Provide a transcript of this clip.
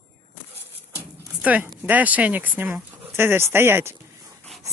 Стой, дай ошейник сниму. Цезарь, стоять.